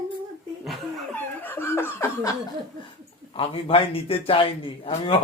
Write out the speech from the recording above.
আমি ভাই নিতে চাইনি, আমি।